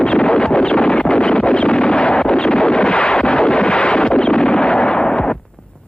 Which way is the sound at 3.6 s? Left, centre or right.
Left.